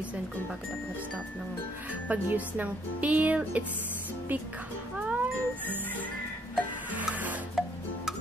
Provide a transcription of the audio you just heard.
Reason kung bakit ako nag-stop ng pag-use ng pill, it's because